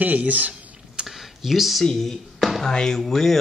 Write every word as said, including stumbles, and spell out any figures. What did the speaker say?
Case, you see, I will.